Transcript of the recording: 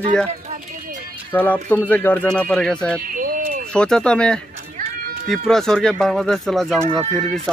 दिया। चलो अब तो मुझे घर जाना पड़ेगा शायद। सोचा था मैं त्रिपुरा छोड़ के बांग्लादेश चला जाऊंगा, फिर भी।